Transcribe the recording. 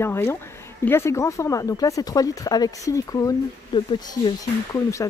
En rayon, il y a ces grands formats. Donc là, c'est 3 litres avec silicone, de petits silicone, vous savez.